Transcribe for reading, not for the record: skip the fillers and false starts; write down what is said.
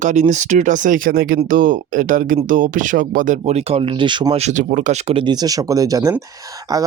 Institute আছে, এখানে কিন্তু এটার কিন্তু অফিস সহায়ক পদের পরীক্ষা অলরেডি সময়সূচি প্রকাশ করে দিয়েছে, সকলেই জানেন।